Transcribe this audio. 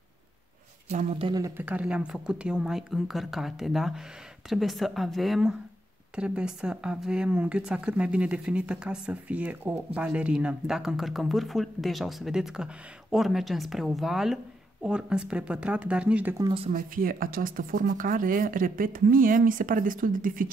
La modelele pe care le-am făcut eu mai încărcate, da? Trebuie să avem unghiuța cât mai bine definită ca să fie o balerină. Dacă încărcăm vârful, deja o să vedeți că ori mergem spre oval, ori înspre pătrat, dar nici de cum nu o să mai fie această formă care, repet, mie mi se pare destul de dificil.